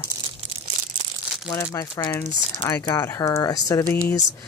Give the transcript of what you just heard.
One of my friends, I got her a set of these.